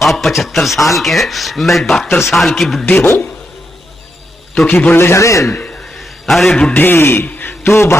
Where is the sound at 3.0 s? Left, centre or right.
Left.